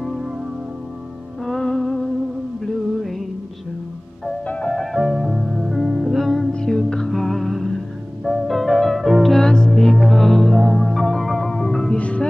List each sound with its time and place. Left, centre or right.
1.4 s music: centre
2.6 s music: centre
4.9 s music: centre
6.2 s music: centre
12.0 s music: left